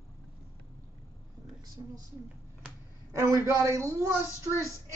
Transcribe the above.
Henrik Samuelsson. And we've got a lustrous